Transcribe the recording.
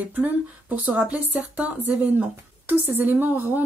Plumes pour se rappeler certains événements. Tous ces éléments rendent